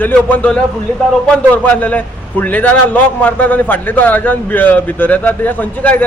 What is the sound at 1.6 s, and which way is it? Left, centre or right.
A man's voice, centre.